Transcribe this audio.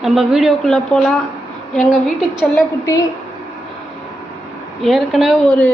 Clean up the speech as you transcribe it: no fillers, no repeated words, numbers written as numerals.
நம்ம வீடியோக்குள்ளே போகலாம். எங்கள் வீட்டு செல்லக்குட்டி ஏற்கனவே ஒரு